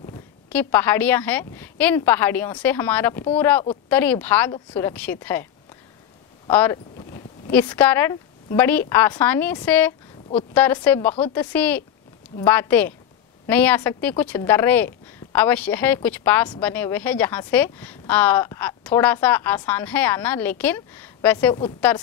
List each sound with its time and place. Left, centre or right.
0.1 s speech: centre
6.5 s speech: centre